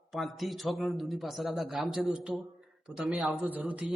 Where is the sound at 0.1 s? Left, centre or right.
Centre.